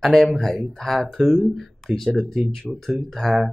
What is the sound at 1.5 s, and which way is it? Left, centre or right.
Speech, centre.